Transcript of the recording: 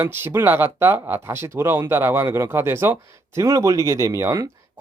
집을 나갔다 다시 돌아온다라고 하는 그런 카드에서 등을 벌리게 되면.